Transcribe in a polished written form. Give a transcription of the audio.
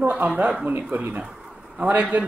আমরা মনে করি না। আমার একজন